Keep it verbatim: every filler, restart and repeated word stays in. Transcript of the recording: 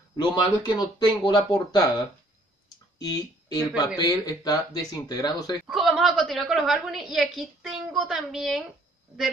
Lo malo es que no tengo la portada y el papel está desintegrándose. Vamos a continuar con los álbumes y aquí tengo también de